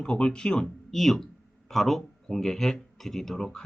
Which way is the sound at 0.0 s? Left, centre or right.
Centre.